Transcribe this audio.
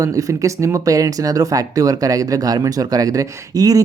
If in case ನಿಮ್ಮ parents ಏನಾದರೂ factory worker ಆಗಿದ್ದರೆ, ಗಾರ್ಮೆಂಟ್ಸ್ ವರ್ಕರ್ ಆಗಿದ್ದರೆ, ಈ ರೀತಿ.